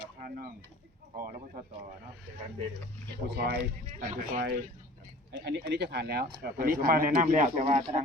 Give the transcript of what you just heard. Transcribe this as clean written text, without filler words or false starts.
ผ่านน้องพอแล้วก็สตเนาะ ผู้ซอยท่านผู้ซอย อันนี้จะผ่านแล้ว เพิ่นมาแนะนำแล้วแต่ว่าทาง